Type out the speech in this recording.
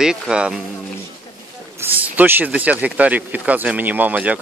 Велика, 160 гектарів, підказує мені мама, дякую.